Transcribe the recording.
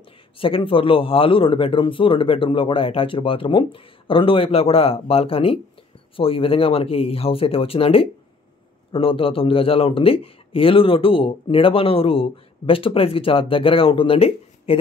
Second ఫ్లోర్లో hall, 2 bedrooms, 2 బెడ్రూమ్లో కూడా అటాచ్డ్ బాత్రూము, రెండు వైపులా కూడా బాల్కనీ. సో ఈ విధంగా మనకి ఈ హౌస్ అయితే వచ్చిందండి. 209 గజాల్లో ఉంటుంది. ఏలూరు రోడ్డు నిడమనూరు బెస్ట్ ప్రైస్కి చాలా దగ్గరగా ఉంటుందండి.